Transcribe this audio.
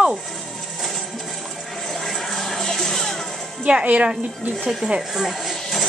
Yeah, Ada, you take the hit for me.